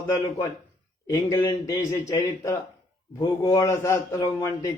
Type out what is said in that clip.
మొదలుకొని ఇంగ్లండ్ దేశ చరిత్ర, భూగోళ శాస్త్రం వంటి.